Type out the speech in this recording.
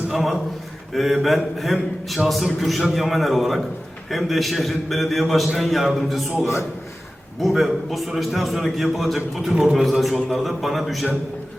Ama ben hem şahsım Kürşat Yamaner olarak hem de şehrin belediye başkan yardımcısı olarak bu ve bu süreçten sonraki yapılacak bu tür organizasyonlarda bana düşen